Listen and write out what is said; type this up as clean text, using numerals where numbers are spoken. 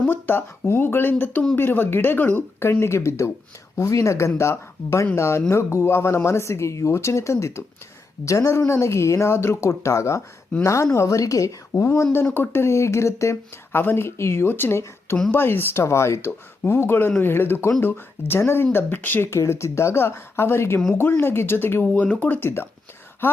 ಸುತ್ತಮುತ್ತ ಹೂಗಳಿಂದ ತುಂಬಿರುವ ಗಿಡಗಳು ಕಣ್ಣಿಗೆ ಬಿದ್ದವು. ಹೂವಿನ ಗಂಧ, ಬಣ್ಣ, ನಗು ಅವನ ಮನಸ್ಸಿಗೆ ಯೋಚನೆ ತಂದಿತು. ಜನರು ನನಗೆ ಏನಾದರೂ ಕೊಟ್ಟಾಗ ನಾನು ಅವರಿಗೆ ಹೂವೊಂದನ್ನು ಕೊಟ್ಟರೆ ಹೇಗಿರುತ್ತೆ? ಅವನಿಗೆ ಈ ಯೋಚನೆ ತುಂಬ ಇಷ್ಟವಾಯಿತು. ಹೂಗಳನ್ನು ಎಳೆದುಕೊಂಡು ಜನರಿಂದ ಭಿಕ್ಷೆ ಕೇಳುತ್ತಿದ್ದಾಗ ಅವರಿಗೆ ಮುಗುಳ್ನಗೆ ಜೊತೆಗೆ ಹೂವನ್ನು ಕೊಡುತ್ತಿದ್ದ.